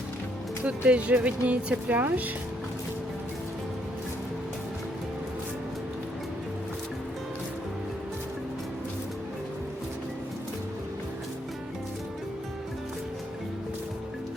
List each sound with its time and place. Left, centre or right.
0.6 s speech: right